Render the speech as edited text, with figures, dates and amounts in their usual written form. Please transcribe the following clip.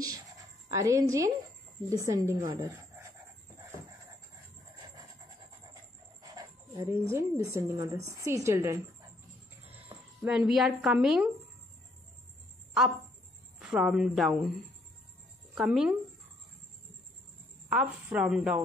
Arrange in descending order. Arrange in descending order. See children, when we are coming up from down, coming up from down.